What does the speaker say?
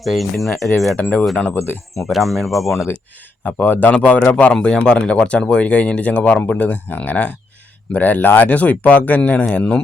പെയിൻറ്റിന് രവിയേട്ടന്റെ വീടാണ് ഇപ്പോൾ ഇത്. മൂപ്പര് അമ്മയാണ് ഇപ്പോൾ പോണത്. അപ്പോൾ ഇതാണ് ഇപ്പോൾ അവരുടെ പറമ്പ്. ഞാൻ പറഞ്ഞില്ല കുറച്ചാണ് പോയി കഴിഞ്ഞിട്ട് ചെങ്ങ പറമ്പുണ്ടെന്ന്. അങ്ങനെ ഇവരെ എല്ലാവരും സ്വീപ്പാക്കുക തന്നെയാണ് എന്നും.